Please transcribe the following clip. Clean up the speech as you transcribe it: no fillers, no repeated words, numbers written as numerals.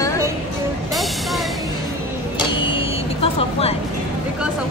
Came to Bestari. Because of what? Because of